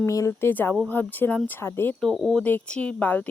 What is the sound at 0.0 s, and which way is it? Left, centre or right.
Speech, left.